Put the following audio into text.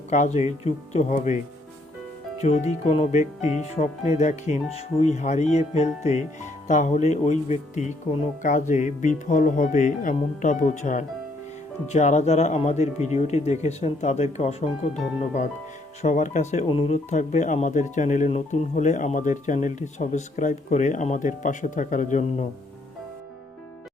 কাজে যুক্ত হবে। যদি কোনো ব্যক্তি স্বপ্নে দেখেন সুই হারিয়ে ফেলতে, তাহলে ওই ব্যক্তি কোনো কাজে বিফল হবে এমনটা বোঝায়। যারা যারা আমাদের ভিডিওটি দেখেছেন তাদেরকে অসংখ্য ধন্যবাদ। সবার কাছে অনুরোধ থাকবে, আমাদের চ্যানেলে নতুন হলে আমাদের চ্যানেলটি সাবস্ক্রাইব করে আমাদের পাশে থাকার জন্য।